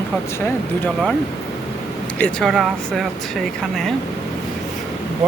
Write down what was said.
হচ্ছে $2। এছাড়া আছে হচ্ছে এখানে।